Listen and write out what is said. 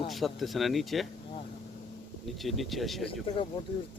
ছাড়তেছে না নিচে নিচে নিচে এসে। থেকে বটি উঠতে।